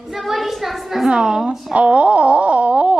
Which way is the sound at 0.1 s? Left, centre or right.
Centre.